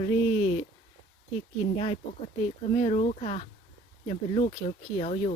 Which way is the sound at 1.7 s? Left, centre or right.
Left.